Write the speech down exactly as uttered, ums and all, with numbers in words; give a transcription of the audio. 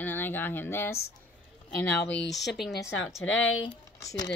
And then I got him this. And I'll be shipping this out today to the